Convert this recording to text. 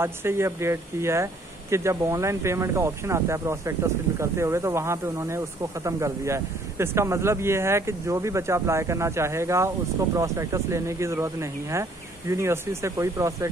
आज से ये अपडेट की है कि जब ऑनलाइन पेमेंट का ऑप्शन आता है प्रॉस्पेक्टस फिल करते हुए, तो वहाँ पे उन्होंने उसको ख़त्म कर दिया है। इसका मतलब ये है कि जो भी बच्चा अप्लाई करना चाहेगा उसको प्रॉस्पेक्टस लेने की ज़रूरत नहीं है, यूनिवर्सिटी से कोई।